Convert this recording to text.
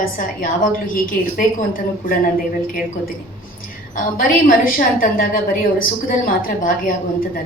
ಯಾವಾಗಲೂ ಹೀಗೆ ಇರಬೇಕು ಅಂತಲೂ ಕೂಡ ನಾನು ದೇವರಲ್ಲಿ ಕೇಳ್ಕೊತೀನಿ. ಬರೀ ಮನುಷ್ಯ ಅಂತಂದಾಗ ಬರೀ ಅವರು ಸುಖದಲ್ಲಿ ಮಾತ್ರ ಭಾಗಿಯಾಗುವಂಥದ್ದಲ್ಲ.